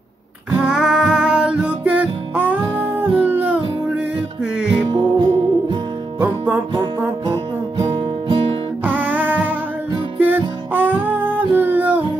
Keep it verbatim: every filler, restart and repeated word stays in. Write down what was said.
I look at all the lonely people. Bum, bum, bum, bum, bum, bum, bum. I look at all the lonely.